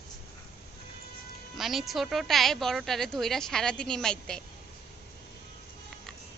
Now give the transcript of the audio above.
মানে ছোটটায় বড়টারে ধইরা সারাদিনই মাইর দেয়।